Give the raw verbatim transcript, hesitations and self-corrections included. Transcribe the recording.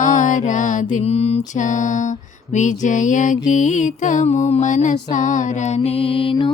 ఆరాధించ విజయ గీతము మనసార నేను.